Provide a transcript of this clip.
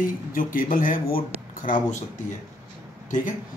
जो केबल है वो ख़राब हो सकती है, ठीक है।